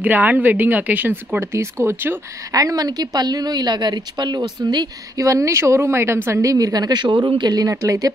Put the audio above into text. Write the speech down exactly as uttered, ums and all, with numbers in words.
Grand wedding occasions కూడా తీసుకోవచ్చు. And మనకి పళ్ళులో ఇలాగా రిచ్ పళ్ళు వస్తుంది. ఇవన్నీ షోరూమ్ ఐటమ్స్ అండి. మీరు కనుక షోరూమ్కి వెళ్ళినట్లయితే.